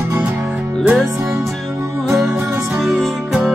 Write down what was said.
Listening to her speak.